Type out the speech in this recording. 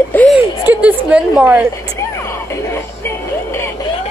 Let's get this Mart.